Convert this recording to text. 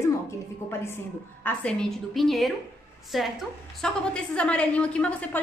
Ó, que ele ficou parecendo a semente do pinheiro, certo? Só que eu botei esses amarelinhos aqui, mas você pode